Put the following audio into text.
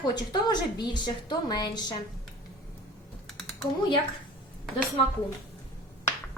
Хоче, хто може більше, хто менше. Кому як до смаку.